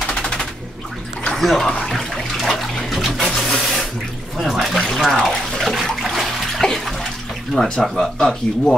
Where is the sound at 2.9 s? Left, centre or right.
Centre.